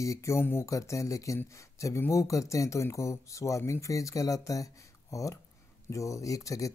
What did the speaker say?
ये क्यों मूव करते हैं, लेकिन जब ये मूव करते हैं तो इनको स्वार्मिंग फेज कहलाता है। और जो एक जगह।